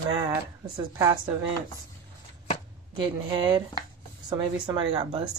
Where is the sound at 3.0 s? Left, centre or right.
Centre.